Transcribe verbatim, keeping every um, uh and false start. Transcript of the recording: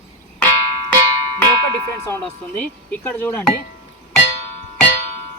ఇది ఒక different sound వస్తుంది. ఇక్కడ చూడండి.